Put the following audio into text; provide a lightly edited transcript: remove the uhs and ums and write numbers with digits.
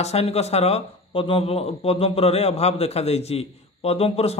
ରାସାୟନିକ ସାର ପଦ୍ମପୁରରେ ଅଭାବ ଦେଖାଦେଇଛି। ପଦ୍ମପୁର।